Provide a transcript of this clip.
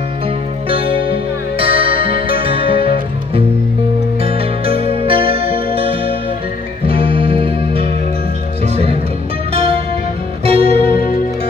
谢谢。